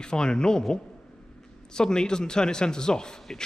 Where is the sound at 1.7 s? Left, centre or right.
Centre.